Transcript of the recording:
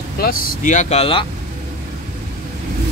Plus dia galak.